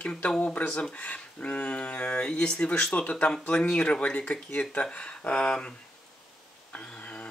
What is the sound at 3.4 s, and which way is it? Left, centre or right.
Speech, left.